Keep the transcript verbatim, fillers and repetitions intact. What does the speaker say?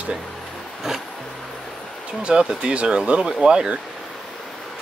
Turns out that these are a little bit wider.